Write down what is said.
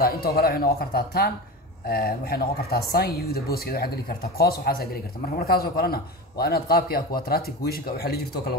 Intoo kale waxay noqon kartaa tan, waxay noqon kartaa sin, u da booskeeda waxaa geli kartaa cos, waxaasaa geli karta. Marka markaasoo kalena waa inaad qaabkii quadratic equationka waxaa la jirto kale.